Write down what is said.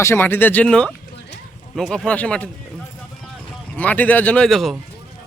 আসে মাটি দেওয়ার জন্য, নৌকা ফরাসে মাটি মাটি দেওয়ার জন্য। এই দেখো।